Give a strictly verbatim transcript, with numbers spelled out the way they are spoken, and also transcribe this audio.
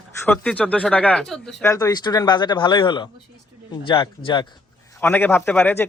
সত্যি চোদ্দশো টাকা? চোদ্দশো। তাহলে তো স্টুডেন্ট বাজেটে ভালোই হলো। অবশ্যই স্টুডেন্ট। যাক যাক, অনেকে ভাবতে পারে যে।